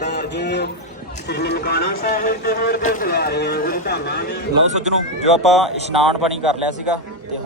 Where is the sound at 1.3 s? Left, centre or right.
Left.